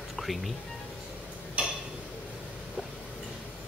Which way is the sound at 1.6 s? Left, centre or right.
Right.